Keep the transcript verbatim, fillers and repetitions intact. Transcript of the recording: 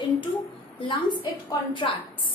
Into lungs it contracts.